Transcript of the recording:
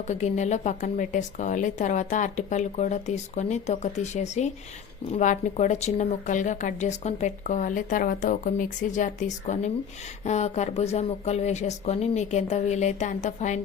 ఒక గిన్నెలో పక్కన పెట్టేసుకోవాలి. తర్వాత అరటిపళ్ళు కూడా తీసుకొని తొక్క తీసేసి వాటిని కూడా చిన్న ముక్కలుగా కట్ చేసుకొని పెట్టుకోవాలి. తర్వాత ఒక మిక్సీ జార్ తీసుకొని కర్బూజా ముక్కలు వేసేసుకొని మీకు ఎంత వీలైతే అంత ఫైన్.